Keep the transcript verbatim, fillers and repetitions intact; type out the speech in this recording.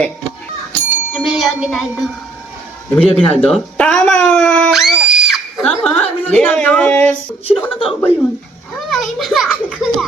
Emilio Aguinaldo. Emilio Aguinaldo? Tama! Tama, Emilio Aguinaldo. Yes! Sino unang tao ba yun? Wala, inulaan ko lang.